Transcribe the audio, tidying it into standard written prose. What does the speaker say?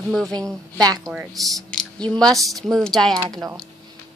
Moving backwards. You must move diagonal.